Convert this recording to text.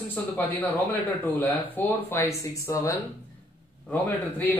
வந்து பாத்தீங்கன்னா Roman letter 2ல 4, 5, 6, 7, Roman letter 3ல.